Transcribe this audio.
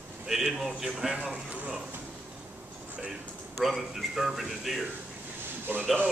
They didn't want them hounds to run. They run and disturbing the deer. Well, a dog.